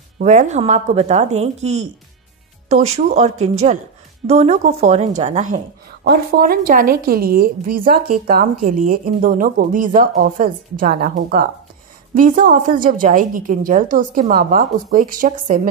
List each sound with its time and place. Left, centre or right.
0.2 s a woman's voice: right